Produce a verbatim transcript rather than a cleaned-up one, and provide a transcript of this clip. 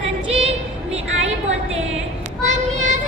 जी, मी आई बोलते. पण मी आज.